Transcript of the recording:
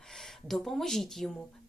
Допоможіть йому.